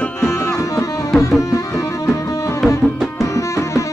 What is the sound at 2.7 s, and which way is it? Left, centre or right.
Music, left.